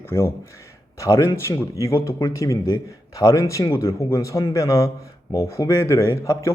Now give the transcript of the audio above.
고요. 다른 친구들, 이것도 꿀팁인데 다른 친구들 혹은 선배나 뭐 후배들의 합격